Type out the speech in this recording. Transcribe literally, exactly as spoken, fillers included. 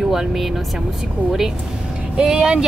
Almeno siamo sicuri. E andiamo.